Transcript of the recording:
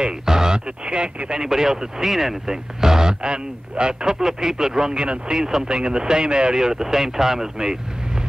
To check if anybody else had seen anything. And a couple of people had rung in and seen something in the same area at the same time as me.